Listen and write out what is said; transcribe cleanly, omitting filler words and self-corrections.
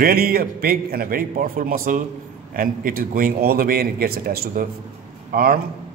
Really a big and a very powerful muscle, and it is going all the way and it gets attached to the arm.